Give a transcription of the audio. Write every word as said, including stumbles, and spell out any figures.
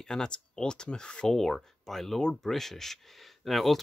And that's Ultima four by Lord British. Now, Ultima